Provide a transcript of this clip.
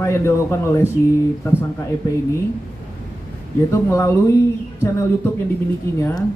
Yang dilakukan oleh si tersangka EP ini, yaitu melalui channel YouTube yang dimilikinya.